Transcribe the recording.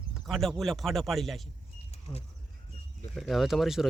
કાંડા પોલા ફાંડા પાડી લે છે. હવે તમારી શું?